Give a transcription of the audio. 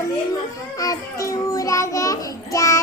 ಅತ್ತಿ ಊರಾಗ.